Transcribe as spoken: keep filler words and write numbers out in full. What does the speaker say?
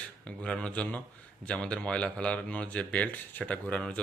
ঘোরানোর জন্য, যে আমাদের ময়লা ফেলানোর যে বেল্ট সেটা ঘোরানোর জন্য।